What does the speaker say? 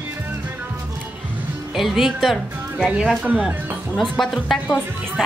El Víctor ya lleva como unos 4 tacos. Está